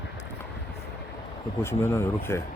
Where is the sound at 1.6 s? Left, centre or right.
Centre.